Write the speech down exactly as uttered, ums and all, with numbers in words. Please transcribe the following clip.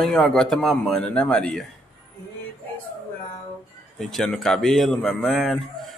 Agora tá mamando, né, Maria? É, pessoal. Penteando o cabelo, mamando.